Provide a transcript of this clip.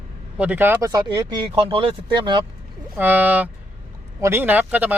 สวัสดีครับบริษัท ASP Controller System นะครับ วันนี้นะครับก็จะมา